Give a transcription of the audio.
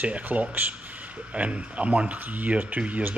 Set of clocks in a month, year, 2 years.